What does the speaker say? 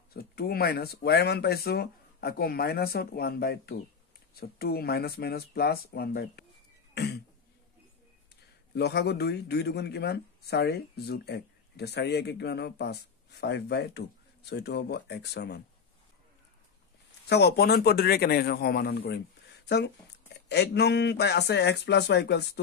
So 2 minus ৱাইৰ মান পাইছো, আকৌ মাইনাছত 1 by 2. So 2 minus minus plus 1 by 2. লসাগু 2, 2 দুগুণ কিমান? 4 যোগ 1। এতিয়া 4 একে কিমান হ'ব? 5, 5 by 2. So এইটো হ'ব এক্সৰ মান। চাওক, অপনয়ন পদ্ধতিৰে কেনেকৈ সমাধান কৰিম। চাওক, 1 নং আছে x plus y equals to.